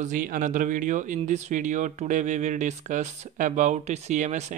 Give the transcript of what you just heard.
Another video. In this video today we will discuss about CMS.